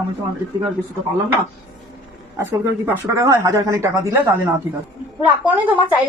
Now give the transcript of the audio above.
আমি তো এর থেকে আর বেশি তো পারলাম না। আজকালকার কি 500 টাকা হয়? হাজার খানিক টাকা দিলে তাহলে না ঠিক আছে। রাগ করনি তোমার চাইলে।